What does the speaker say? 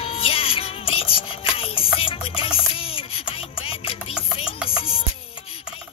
Yeah, bitch, I said what I said. I'd rather be famous instead.